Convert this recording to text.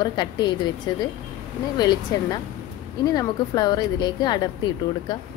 Cut ചെയ്ത് വെച്ചത്, പിന്നെ വെളിച്ചെണ്ണ. ഇനി നമുക്ക് ഫ്ലവർ ഇതിലേക്ക് അടർത്തിയിട്ട് കൊടുക്കാം.